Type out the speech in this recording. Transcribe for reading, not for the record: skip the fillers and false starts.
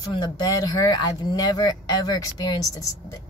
From the bed hurt. I've never ever experienced this.